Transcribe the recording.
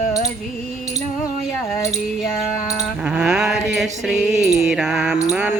નો આવ્યા. હરે શ્રી રામ.